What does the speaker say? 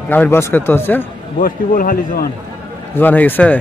গাভীর বয়স কত হচ্ছে? বয়স কি বল হালি জোয়ান। জোয়ান হয়ে গেছে।